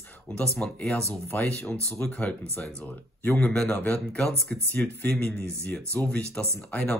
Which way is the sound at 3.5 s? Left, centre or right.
Centre.